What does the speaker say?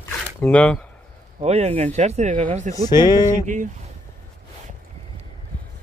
No. Oye, engancharse, agarrarse justo Sí. Este chiquillo.